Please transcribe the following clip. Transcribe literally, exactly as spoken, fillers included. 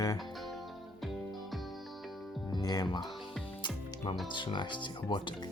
Nie ma. Mamy trzynaście, oboczek.